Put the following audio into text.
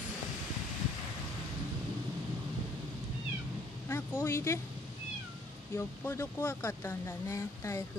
あ、こおいで。よっぽど怖かったんだね、台風。